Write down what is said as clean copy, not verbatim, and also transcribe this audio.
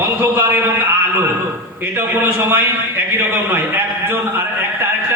অন্ধকার এবং আলো, এটা কোনো সময় একই রকম নয়, একজন আর একটা আরেকটা।